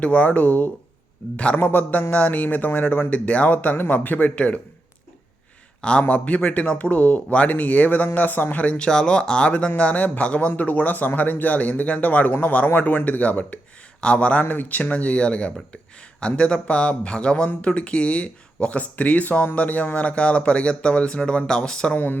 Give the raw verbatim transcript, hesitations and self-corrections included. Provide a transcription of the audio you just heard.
వాడు ధర్మబద్ధంగా నియమితమైనటువంటి దేవతల్ని మభ్యపెట్టాడు. ఆ మభ్యపెట్టినప్పుడు వాడిని ఏ విధంగా సంహరించాలో ఆ విధంగానే భగవంతుడు కూడా సంహరించాలి. ఎందుకంటే వాడికి ఉన్న వరం అటువంటిది కాబట్టి, ఆ వరాన్ని విచ్ఛిన్నం చేయాలి కాబట్టి. అంతే తప్ప భగవంతుడికి ఒక స్త్రీ సౌందర్యం వెనకాల పరిగెత్తవలసినటువంటి అవసరం ఉంది.